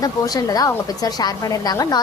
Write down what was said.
போர்ஷனில் தான் அவங்க பிக்சர் ஷேர் பண்ணியிருந்தாங்க.